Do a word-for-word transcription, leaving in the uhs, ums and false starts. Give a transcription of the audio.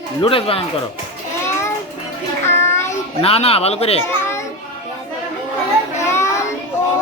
Lotus বানান করো। L I না না, ভালো করে। L L.